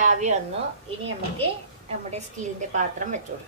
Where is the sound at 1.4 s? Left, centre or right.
Centre.